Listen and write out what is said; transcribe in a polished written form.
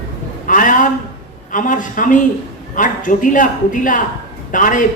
আয়ান আমার স্বামী আর জটিলা কুটিলা দ্বারে।